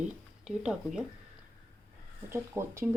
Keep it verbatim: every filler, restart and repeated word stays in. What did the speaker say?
ती टाकूया. याच्यात कोथिंबीर.